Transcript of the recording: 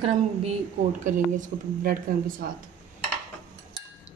क्रम भी कोट करेंगे इसको ब्रेड क्रम के साथ।